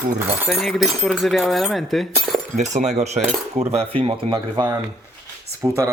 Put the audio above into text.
Kurwa. Te niegdyś pordzewiałe elementy. Wiesz, co najgorsze jest? Kurwa, ja film o tym nagrywałem z półtora.